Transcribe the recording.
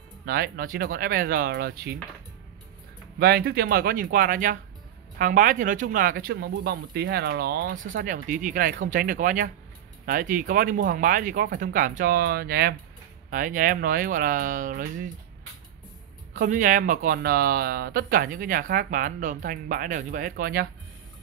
Đấy, nó chính là con FR L9. Về hình thức thì em mời các bác nhìn qua đã nhá. Hàng bãi thì nói chung là cái chuyện mà bụi bặm một tí hay là nó xước sát nhẹ một tí thì cái này không tránh được các bác nhá. Đấy, thì các bác đi mua hàng bãi thì các bác phải thông cảm cho nhà em. Đấy, nhà em nói gọi là nói không những nhà em mà còn tất cả những cái nhà khác bán đồ âm thanh bãi đều như vậy hết các bác nhá.